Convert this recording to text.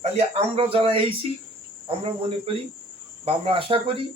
তাহলে আমরা যারা এইছি আমরা মনে করি বা আমরা আশা করি।